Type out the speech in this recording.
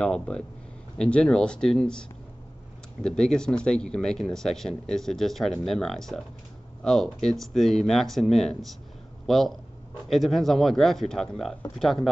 Y'all, but in general, students, the biggest mistake you can make in this section is to just try to memorize stuff. Oh, it's the max and mins. Well, it depends on what graph you're talking about. If you're talking about